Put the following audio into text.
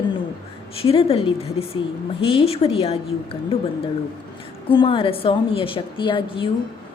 ಶಿರದಲ್ಲಿ ಧರಿಸಿ ಮಹೇಶ್ವರಿಯಾಗಿಯೂ ಕಂಡುಬಂದಳು. ಕುಮಾರಸ್ವಾಮಿಯ ಶಕ್ತಿಯಾಗಿಯೂ.